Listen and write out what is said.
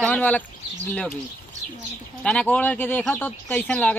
कौन वाला लोगी? तनक ओढ़ के देखा तो कैसन लागत।